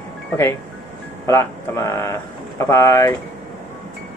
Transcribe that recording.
OK，好啦，咁啊，拜拜。